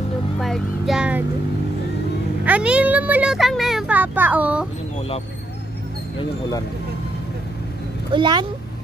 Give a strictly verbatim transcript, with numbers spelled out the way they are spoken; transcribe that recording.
Yung part dyan. Ano yung lumulutang na yung Papa, oh? Yan yung ulap. Yan yung ulan. Ulan?